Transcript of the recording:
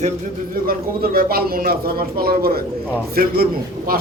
Sell যদি কবুতর ভাই পালবো না, 6 মাস পালার পরে সেল করবো।